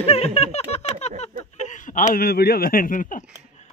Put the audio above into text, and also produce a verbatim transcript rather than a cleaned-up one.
आज मैंने बढ़िया बहन।